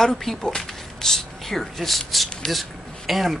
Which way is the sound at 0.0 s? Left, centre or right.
Centre.